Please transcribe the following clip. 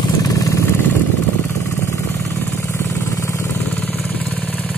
(no speech)